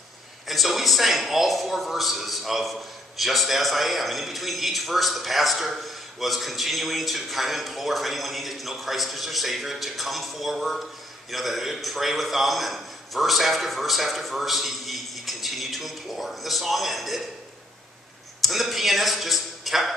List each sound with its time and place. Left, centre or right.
0.5 s a man's voice: centre
18.4 s a man's voice: centre